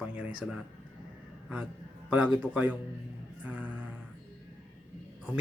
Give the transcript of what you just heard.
Makapangyarihan sa lahat. At palagi po kayong